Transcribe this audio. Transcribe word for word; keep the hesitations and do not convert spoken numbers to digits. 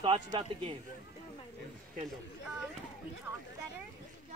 Thoughts about the game? Kendall. Um, we talked better.